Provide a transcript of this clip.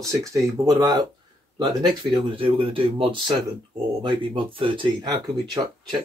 16, but what about like the next video I'm going to do, we're going to do mod 7 or maybe mod 13. How can we check